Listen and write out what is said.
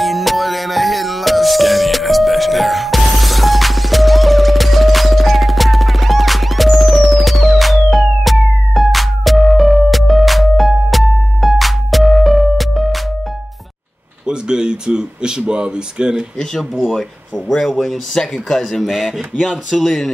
You know it ain't a hidden love. Skinny ass bitch, nigga. What's good, YouTube? It's your boy, LV Skinny. It's your boy, Pharrell Williams, second cousin, man. Young Too Lit in.